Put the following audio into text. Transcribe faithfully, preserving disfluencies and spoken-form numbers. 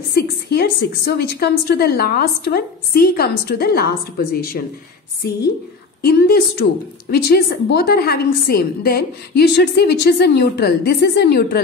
Six. Here six. So which comes to the last one? C comes to the last position. C in these two, which is both are having same, then you should see which is a neutral. This is a neutral.